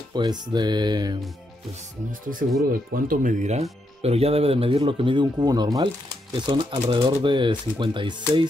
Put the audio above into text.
Pues no estoy seguro de cuánto medirá, pero ya debe de medir lo que mide un cubo normal, que son alrededor de 56